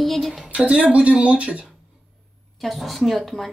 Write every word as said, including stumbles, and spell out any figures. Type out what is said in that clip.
Едет. А тебя будем мучить. Сейчас уснет мальчик.